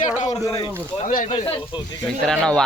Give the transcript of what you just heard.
मित्रांनो.